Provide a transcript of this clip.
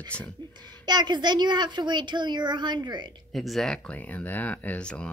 Yeah, because then you have to wait till you're 100. Exactly, and that is a long.